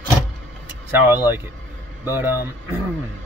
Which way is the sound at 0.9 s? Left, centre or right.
Centre.